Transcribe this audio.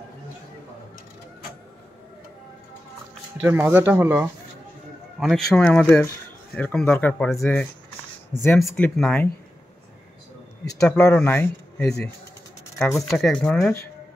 এটার মজাটা হলো, অনেক সময় আমাদের এরকম দরকার পড়ে যে জেমস ক্লিপ নাই, স্টাপলারও নাই, এই যে কাগজটাকে এক ধরনের।